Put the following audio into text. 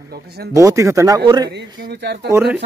बहुत ही खतरनाक। और